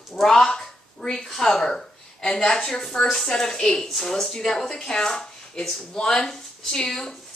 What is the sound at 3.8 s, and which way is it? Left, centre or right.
Speech, centre.